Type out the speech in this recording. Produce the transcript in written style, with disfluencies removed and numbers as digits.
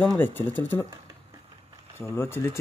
चलो चलो चलो चलो चलो चलो।